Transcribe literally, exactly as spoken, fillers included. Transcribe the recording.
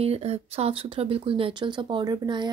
साफ़ सुथरा बिल्कुल नेचुरल सा पाउडर बनाया।